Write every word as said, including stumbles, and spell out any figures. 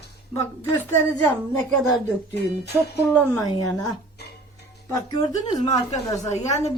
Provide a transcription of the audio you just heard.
Bak göstereceğim ne kadar döktüğümü. Çok kullanmayın yani. Ha. Bak gördünüz mü arkadaşlar? Yani.